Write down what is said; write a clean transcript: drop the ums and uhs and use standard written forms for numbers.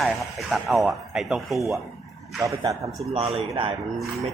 ครับไปตัดเอาอ่ะไอ้ตรงปูอ่ะ เราไปตัดทำซุ้มล้อเลยก็ได้ มันไม่